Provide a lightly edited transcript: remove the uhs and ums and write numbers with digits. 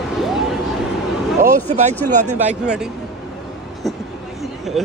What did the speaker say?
और उससे बाइक चलवाते हैं, बाइक पे बैठे।